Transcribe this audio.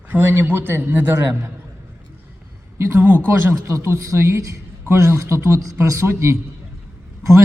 Повинні бути недаремними. І тому кожен, хто тут стоїть, кожен, хто тут присутній, повинен.